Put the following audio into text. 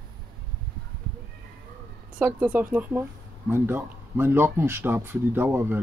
Sag das auch nochmal. Mein Lockenstab für die Dauerwelle.